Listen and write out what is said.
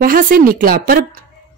वहां से निकला, पर।